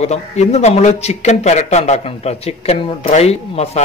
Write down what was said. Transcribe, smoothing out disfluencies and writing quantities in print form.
സ്വാഗതം. ഇന്ന് നമ്മൾ ചിക്കൻ പെരട്ട ഉണ്ടാക്കണം കേട്ടോ. Chicken dry masala.